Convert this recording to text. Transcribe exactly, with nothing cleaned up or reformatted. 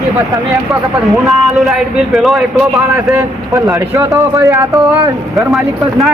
પછી તમે એમ કહો કે પછી હું ના આલું લાઇટ બિલ, પેલો એકલો બાળે છે, પણ લડશો તો ભાઈ આ તો ઘર માલિક પછી ના.